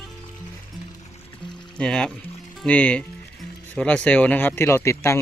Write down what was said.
นี่ครับนี่ โซลาร์เซลล์นะครับที่เราติดตั้ง